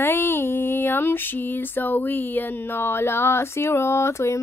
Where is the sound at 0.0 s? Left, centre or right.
Left.